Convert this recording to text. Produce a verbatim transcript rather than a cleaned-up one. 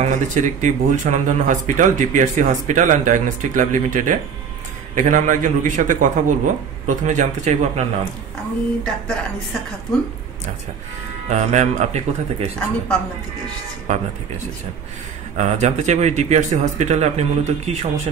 বাংলাদেশের একটি বহুল স্বনামধন্য hospital D P R C hospital and diagnostic lab লিমিটেডে। এখানে আমরা একজন রোগীর সাথে কথা বলবো। প্রথমে জানতে চাইবো আপনার নাম। আমি ডাক্তার আনিসা খাতুন। আচ্ছা ম্যাম, আপনি কোথা থেকে এসেছেন? আমি পাবনা থেকে এসেছি। পাবনা থেকে এসেছেন। জানতে চাইবো এই ডিপিআরসি হসপিটালে আপনি মূলত কি সমস্যা